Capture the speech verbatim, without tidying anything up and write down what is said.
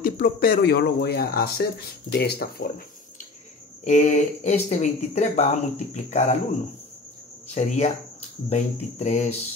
Pero yo lo voy a hacer de esta forma. Eh, este veintitrés va a multiplicar al uno. Sería veintitrés.